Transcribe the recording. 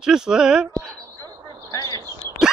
Just there.